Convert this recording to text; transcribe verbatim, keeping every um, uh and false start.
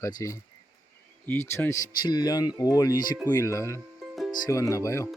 까지 이천십칠 년 오월 이십구일 날 세웠나 봐요.